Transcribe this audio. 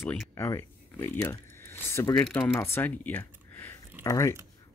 Alright, wait, yeah. So we're gonna throw him outside? Yeah. Alright.